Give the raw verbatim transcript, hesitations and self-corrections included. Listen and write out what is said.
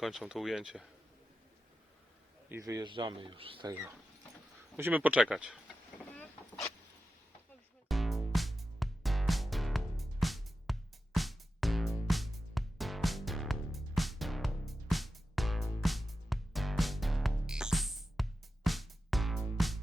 Kończą to ujęcie. I wyjeżdżamy już z tego. Musimy poczekać.